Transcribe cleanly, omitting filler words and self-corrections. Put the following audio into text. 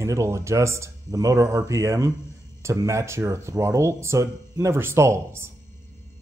And it'll adjust the motor RPM to match your throttle so it never stalls.